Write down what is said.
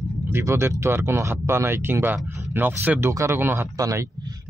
বিপদের তো আর কোনো হাত পা নাই, কিংবা নফসের ধোকারও কোনো হাত পা নাই।